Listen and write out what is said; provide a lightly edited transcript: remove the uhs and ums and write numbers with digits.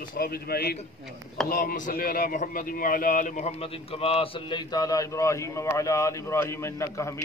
أجمعين۔ اللهم صل على محمد وعلى آل محمد كما صليت على إبراهيم وعلى آل إبراهيم إنك حميد۔